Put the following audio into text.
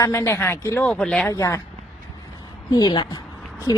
แม่นได้5 กิโลพอแล้วยา นี่ล่ะ